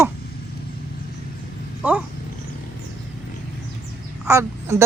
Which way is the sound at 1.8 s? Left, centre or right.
Centre.